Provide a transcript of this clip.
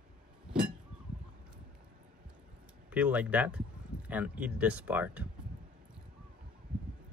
Peel like that and eat this part.